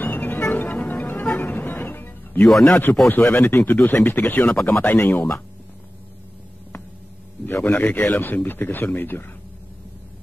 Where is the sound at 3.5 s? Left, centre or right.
Left.